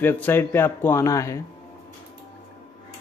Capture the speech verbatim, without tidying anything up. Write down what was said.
Website पे आपको आना है।